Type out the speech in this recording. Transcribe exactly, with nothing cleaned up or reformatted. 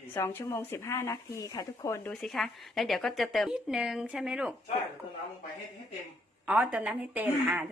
สองชั่วโมงสิบห้านาทีค่ะทุกคนดูสิคะ แล้วเดี๋ยวก็จะเติมนิดนึงใช่ไหมลูก ใช่เติมน้ำลงไปให้ให้เต็ม อ๋อเติมน้ำให้เต็มอ่า